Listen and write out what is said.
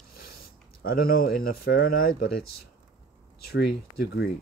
I don't know in a Fahrenheit, but it's 3 degrees.